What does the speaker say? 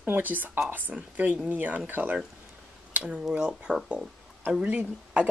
Which is awesome. Very neon color and royal purple. I